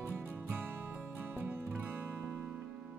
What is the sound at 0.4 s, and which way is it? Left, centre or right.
Music, right.